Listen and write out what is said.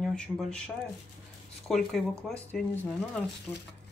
Не очень большая. Сколько его класть, я не знаю. Но, наверное, столько.